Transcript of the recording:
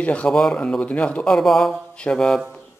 اجى خبر انه بدهم ياخذوا 4 شباب.